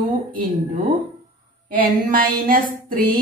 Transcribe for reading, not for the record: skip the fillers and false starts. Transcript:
Into n minus 3.